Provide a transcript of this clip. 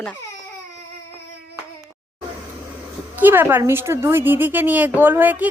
না। কি ব্যাপার মিষ্টু দুই দিদিকে নিয়ে গোল হয়ে কি?